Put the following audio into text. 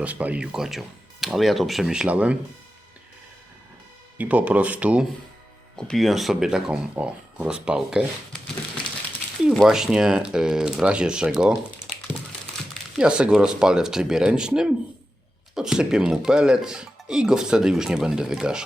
Rozpalić kocioł. Ale ja to przemyślałem i po prostu kupiłem sobie taką o rozpałkę i właśnie w razie czego ja sobie go rozpalę w trybie ręcznym, podsypię mu pelet i go wtedy już nie będę wygaszał.